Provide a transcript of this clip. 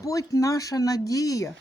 Господь наша надія.